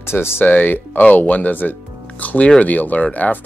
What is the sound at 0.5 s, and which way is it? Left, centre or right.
Speech, left.